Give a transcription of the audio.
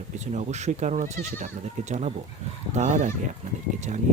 পেছনে অবশ্যই কারণ আছে, সেটা আপনাদেরকে জানাবো। তার আগে আপনাদেরকে জানিয়ে